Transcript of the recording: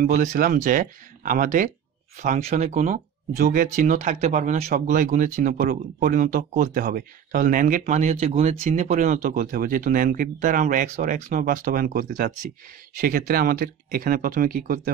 বলেছিলাম যে আমাদের ফাংশনে কোনো যোগের চিহ্ন থাকতে পারবে না, সবগুলাই গুণের চিহ্ন পরিণত করতে হবে। তাহলে ন্যান্ড গেট মানে হচ্ছে গুণের চিহ্নে পরিণত করতে হবে। যেহেতু ন্যান্ড গেট দ্বারা আমরা x or x নর বাস্তবায়ন করতে চাচ্ছি, সেক্ষেত্রে আমাদের এখানে প্রথমে কি করতে